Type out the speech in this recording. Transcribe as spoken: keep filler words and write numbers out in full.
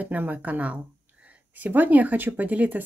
На мой канал. Сегодня я хочу поделиться.